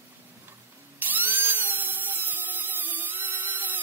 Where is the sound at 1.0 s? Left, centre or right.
Right.